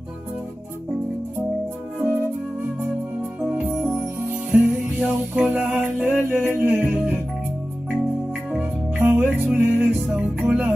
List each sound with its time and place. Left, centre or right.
3.4 s music: right
4.5 s jingle bell: right
5.7 s music: right
9.0 s music: right
10.4 s music: centre